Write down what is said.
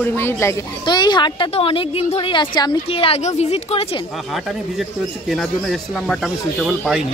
20 minute লাগে। তো এই হাটটা তো অনেক দিন ধরেই আসছে, আপনি কি এর আগেও ভিজিট করেছেন? হ্যাঁ, হাট আমি ভিজিট করেছি, কেনার জন্য এসেছিলাম, বাট আমি সুইটেবল পাইনি।